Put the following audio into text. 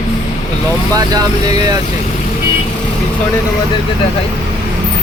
লম্বা জাম লেগে আছে। পিছনে তোমাদেরকে দেখাই।